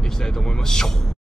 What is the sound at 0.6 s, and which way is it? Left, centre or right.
Speech, centre.